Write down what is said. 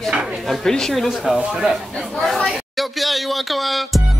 I'm pretty sure it is Kyle. Shut up. Yo, Pierre, you want to come out?